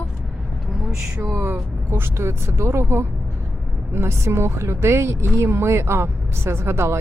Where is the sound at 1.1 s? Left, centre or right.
Right.